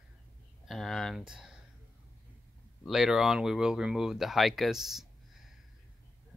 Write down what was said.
And later on we will remove the Hycas.